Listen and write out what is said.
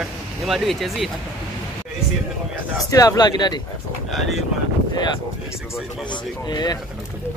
You might do it, is it? Still have vlog, daddy. Yeah. Yeah.